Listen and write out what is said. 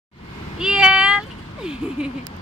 Y él.